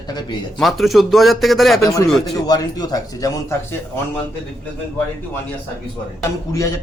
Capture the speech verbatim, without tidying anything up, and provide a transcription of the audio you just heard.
টাকায় পেয়ে যাচ্ছে। মাত্র চোদ্দ হাজার থেকে তাহলে অ্যাপেল শুরু হচ্ছে। ওয়ারেন্টিও থাকছে, যেমন থাকছে one মান্থের replacement warranty, one year service warranty। আমি কুড়ি হাজার।